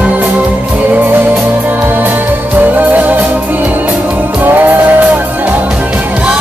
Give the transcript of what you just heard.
Can I love you more? Tell me.